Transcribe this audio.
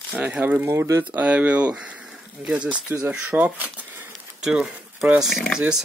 I have removed it. I will get this to the shop to press this.